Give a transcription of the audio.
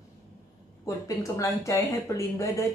กดเป็นกำลังใจให้ปรินด้วยเด้อ